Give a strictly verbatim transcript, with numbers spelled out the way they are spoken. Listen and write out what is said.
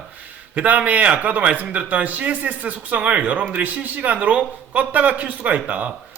그 다음에 아까도 말씀드렸던 CSS 속성을 여러분들이 실시간으로 껐다가 킬 수가 있다.